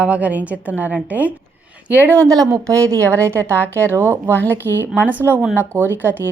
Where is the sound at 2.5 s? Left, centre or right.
Right.